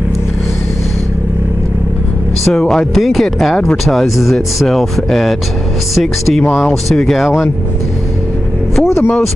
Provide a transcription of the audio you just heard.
So I think it advertises itself at 60 miles to the gallon. For the most